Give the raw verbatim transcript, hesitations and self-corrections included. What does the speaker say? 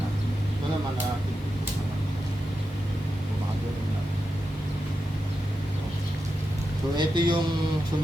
Ito naman, nakikita naman. So, nakaganon lang. So, ito yung sunod.